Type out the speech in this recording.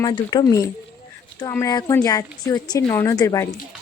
আমার দুটো মেয়ে। তো আমরা এখন যাচ্ছি হচ্ছে ননদের বাড়ি।